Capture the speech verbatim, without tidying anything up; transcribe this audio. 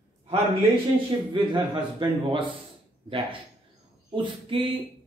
Her relationship with her husband was dash. उसकी।